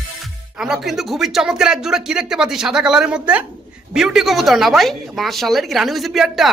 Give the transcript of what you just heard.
আমরা কিন্তু খুবই চমৎকার এক জোড়া কি দেখতে পাচ্ছি সাদা কালারের মধ্যে বিউটি কবুতর না ভাই? মাশাআল্লাহ, এটা কি রানি হয়েছে বিয়ারটা?